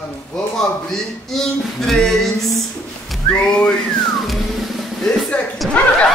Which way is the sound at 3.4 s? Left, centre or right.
Centre.